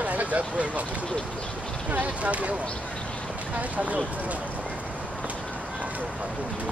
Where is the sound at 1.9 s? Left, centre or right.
Right.